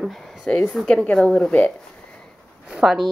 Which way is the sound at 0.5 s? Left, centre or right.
Centre.